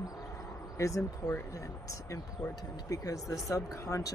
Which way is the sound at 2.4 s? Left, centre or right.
Left.